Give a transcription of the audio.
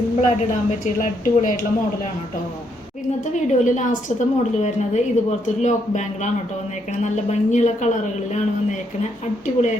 സിമ്പിളായിട്ട് ഇടാൻ പറ്റിയിട്ടുള്ള അടിപൊളിയായിട്ടുള്ള മോഡലാണ് കേട്ടോ. ഇന്നത്തെ വീഡിയോയിൽ ലാസ്റ്റത്തെ മോഡൽ വരുന്നത് ഇതുപോലത്തെ ഒരു ലോക്ക് ബാങ്കിളാണ് കേട്ടോ വന്നേക്കണത്. നല്ല ഭംഗിയുള്ള കളറുകളിലാണ് വന്നേക്കണത്. അടിപൊളിയായിട്ടുള്ള.